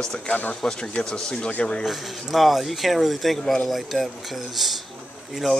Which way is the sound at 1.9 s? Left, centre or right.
Centre.